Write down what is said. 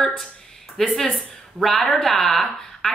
This is ride or die. I